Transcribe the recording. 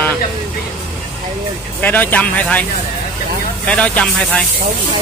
Cái đó châm hay thay? Cái đó châm hay thay?